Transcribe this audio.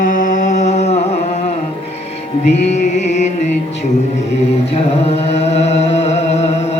দিন চলে যায়।